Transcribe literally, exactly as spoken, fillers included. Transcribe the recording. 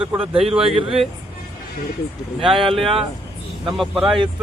ಕೂಡ ಧೈರ್ಯವಾಗಿರ್ರಿ. ನ್ಯಾಯಾಲಯ ನಮ್ಮ ಪರ ಇತ್ತು.